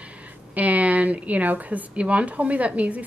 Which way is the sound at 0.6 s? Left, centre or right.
Right.